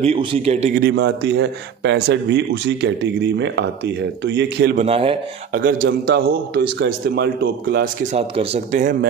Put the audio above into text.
भी उसी कैटेगरी में आती है, 65 भी उसी कैटेगरी में आती है। तो ये खेल बना है, अगर जमता हो तो इसका इस्तेमाल टॉप क्लास के साथ कर सकते हैं। मैं।